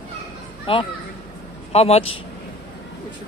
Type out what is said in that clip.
Huh? How much?